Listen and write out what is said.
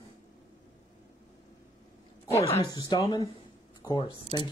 Of course, Yeah. Mr. Stallman. Of course. Thank